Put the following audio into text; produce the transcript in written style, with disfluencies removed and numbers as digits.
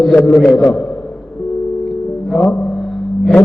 Diablo na ito. No? May